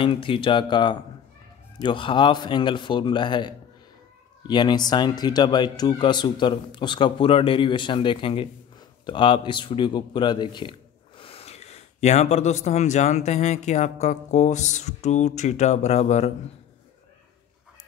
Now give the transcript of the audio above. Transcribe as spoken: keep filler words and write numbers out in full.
Theta का जो half angle formula है, यानी sine theta by two का सूत्र, उसका पूरा डेरिवेशन देखेंगे। तो आप इस वीडियो को पूरा देखिए। यहाँ पर दोस्तों हम जानते हैं कि आपका cos two theta बराबर।